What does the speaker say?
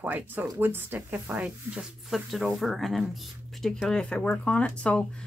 White, so it would stick if I just flipped it over, and then particularly if I work on it. So